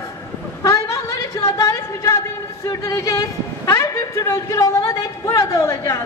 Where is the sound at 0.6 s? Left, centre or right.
Left.